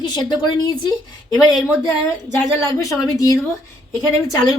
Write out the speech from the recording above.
সেদ্ধ করে নিয়েছি। এবার এর মধ্যে যা যা লাগবে সব আমি দিয়ে দেবো। এখানে আমি চালের